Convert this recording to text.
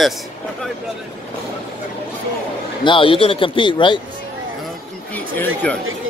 Yes. Now you're going to compete, right? Compete and judge.